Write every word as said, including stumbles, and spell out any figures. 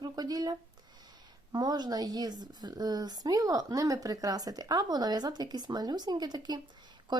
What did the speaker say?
Рукоділля. Можна її сміло ними прикрасити або нав'язати якісь малюсенькі такі.